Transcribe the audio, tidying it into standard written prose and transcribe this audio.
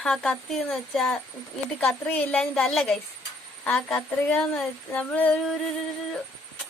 ആ കത്തി എന്ന് വെച്ചാൽ വീട്ടിൽ കത്രിക ഇല്ലാഞ്ഞിട്ടല്ല ഗൈസ്. ആ കത്രിക എന്ന് വെച്ചാൽ നമ്മൾ ഒരു ഒരു ഒരു.